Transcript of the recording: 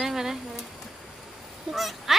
Đây, vào đây, vào đây.